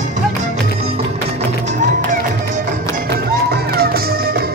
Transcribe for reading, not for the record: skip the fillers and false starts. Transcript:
(no speech)